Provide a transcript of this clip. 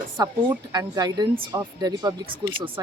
Support and guidance of Delhi Public School Society.